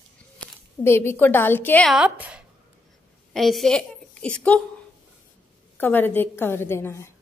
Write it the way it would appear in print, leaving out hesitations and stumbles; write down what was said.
Baby को डाल के आप ऐसे इसको कवर देना है।